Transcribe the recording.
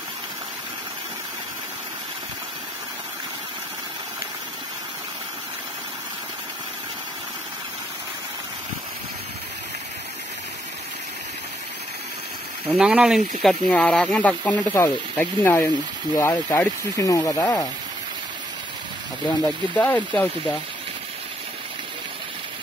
రెండు అంగనాలు నుంచి కట్టిన ఆ రకంగా తక్కువ చాలు తగ్గిందా? నువ్వు ఆడిచి చూసినావు కదా, అప్పుడు ఏమైనా తగ్గిద్దా ఎంత అవుతుందా?